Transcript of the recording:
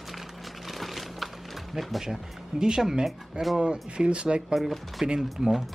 Mech ba siya? Hindi siya mech, pero it feels like pag pinindot mo,